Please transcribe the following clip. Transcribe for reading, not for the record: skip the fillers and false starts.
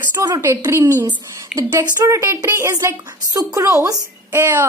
Dextrorotatory means? The dextrorotatory is like sucrose.